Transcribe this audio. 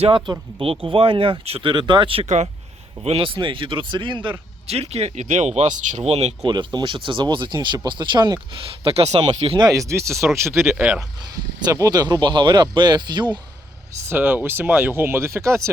Радіатор, блокування, 4 датчика, виносний гідроциліндр. Тільки йде у вас червоний колір, тому що це завозить інший постачальник. Така сама фігня із 244R. Це буде, грубо говоря, BFU з усіма його модифікаціями.